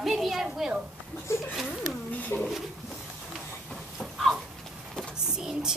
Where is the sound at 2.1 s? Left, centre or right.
Centre.